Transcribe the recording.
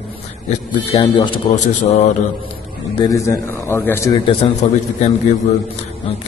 It can be osteoporosis or there is or gastric irritation, for which we can give.